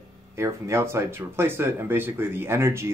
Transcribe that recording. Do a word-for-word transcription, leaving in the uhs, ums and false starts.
air from the outside to replace it, and basically the energy